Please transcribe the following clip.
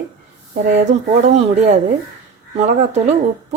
வேறு எதுவும் போடவும் முடியாது. மிளகாத்தூள், உப்பு.